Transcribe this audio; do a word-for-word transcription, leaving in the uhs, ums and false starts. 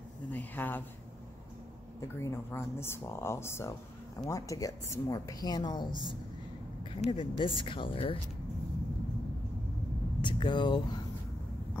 Then I have the green over on this wall also. I want to get some more panels kind of in this color to go.